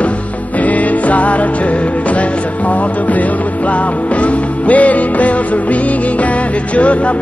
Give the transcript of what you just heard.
Inside a church there's an altar filled with flowers. Wedding bells are ringing and it's just.